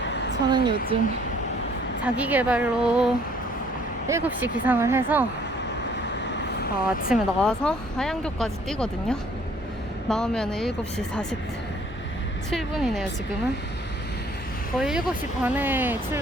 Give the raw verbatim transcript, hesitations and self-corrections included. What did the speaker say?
저는 요즘 자기개발로 일곱 시 기상을 해서 어, 아침에 나와서 하양교까지 뛰거든요. 나오면 일곱 시 사십칠 분이네요, 지금은. 거의 일곱 시 반에 출